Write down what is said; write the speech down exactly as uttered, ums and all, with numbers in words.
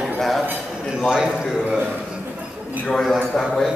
You have in life to uh, enjoy life that way.